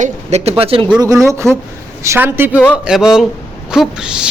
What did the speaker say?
দেখতে পাচ্ছেন গরুগুলো খুব শান্তিপ্রিয় এবং খুব।